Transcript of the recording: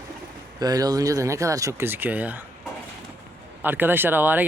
Böyle olunca da ne kadar çok gözüküyor ya. Arkadaşlar, avare.